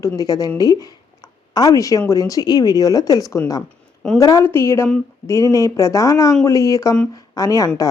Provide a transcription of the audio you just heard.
ఉంటుంది కదండి. ఆ విషయం గురించి ఈ వీడియోలో తెలుసుకుందాం. ఉంగరాలు తీయడం, దీనినే ప్రధానాంగుళీయకం అని అంటారు.